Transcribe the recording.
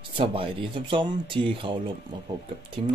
ສະບາຍດີທ່ານຜູ້ຊົມທີ່ເຄົາລົບ, ມາພົບກັບທີມ